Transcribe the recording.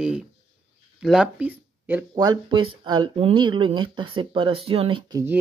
lápiz, el cual pues al unirlo en estas separaciones que